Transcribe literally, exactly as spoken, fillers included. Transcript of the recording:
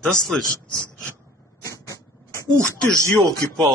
Да слышал, слышал. Ух ты ж, елки-палки.